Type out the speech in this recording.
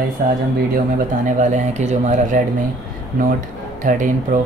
Guys आज हम video में बताने वाले हैं कि जो हमारा Redmi Note 13 Pro।